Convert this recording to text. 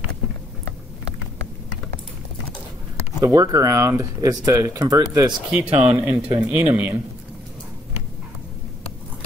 The workaround is to convert this ketone into an enamine.